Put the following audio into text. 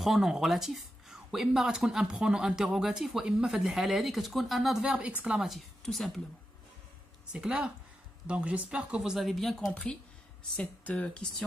Pronom relatif، واما غتكون un pronom interrogatif، واما في هذه الحالة هذه كتكون un adverbe exclamatif, tout simplement. C'est clair? Donc j'espère que vous avez bien compris cette question.